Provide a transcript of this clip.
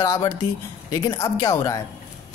बराबर थी। लेकिन अब क्या हो रहा है?